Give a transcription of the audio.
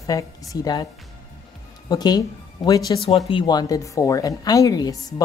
Effect, you see that? Okay, which is what we wanted for an iris.